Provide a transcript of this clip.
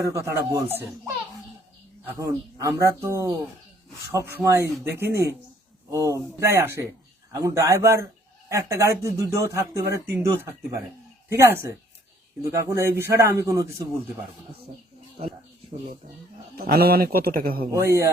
কথাটা বলছেন। এখন আমরা তো সব সময় দেখিনি, ও প্রায় আসে। এখন ড্রাইভার একটা গাড়িতে দুটোও থাকতে পারে, তিনটেও থাকতে পারে, ঠিক আছে। কিন্তু এখন এই বিষয়টা আমি কোনো কিছু বলতে পারবো না। আনুমানিক কত টাকা হবে? ওই।